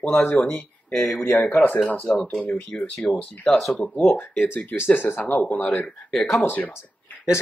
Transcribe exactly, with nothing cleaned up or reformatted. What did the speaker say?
同じように、えー、売上から生産手段の投入費用を敷いた所得を追求して生産が行われる、えー、かもしれません。し